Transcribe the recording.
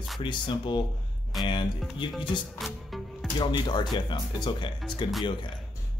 It's pretty simple, and you don't need to RTFM. It's okay. It's gonna be okay.